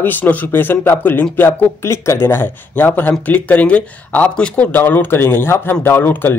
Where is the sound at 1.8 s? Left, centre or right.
Left.